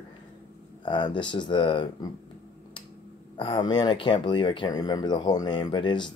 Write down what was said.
This is the, oh man, I can't believe I can't remember the whole name, but it is